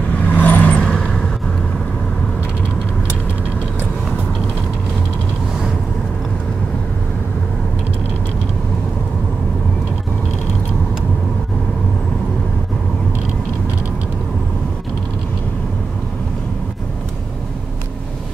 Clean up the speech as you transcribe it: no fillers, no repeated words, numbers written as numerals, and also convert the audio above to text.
(no speech)